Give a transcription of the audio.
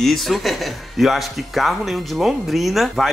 isso. E eu acho que carro nenhum de Londrina vai